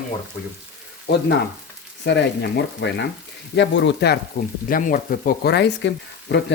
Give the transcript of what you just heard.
Морквою. Одна середня морквина. Я беру тертку для моркви по-корейськи.